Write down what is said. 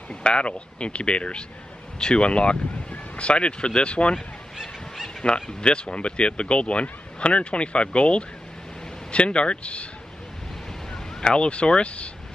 Battle incubators to unlock. Excited for this one. Not this one, but the gold one. 125 gold, 10 darts, Allosaurus,